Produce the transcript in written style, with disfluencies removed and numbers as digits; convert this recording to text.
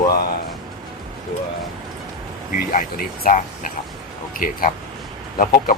ตัว VVI ตัวนี้สร้างนะครับ โอเคครับ แล้วพบกับ